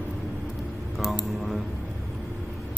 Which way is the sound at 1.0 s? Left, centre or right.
Centre.